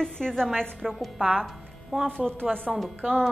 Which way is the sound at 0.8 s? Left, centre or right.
Centre.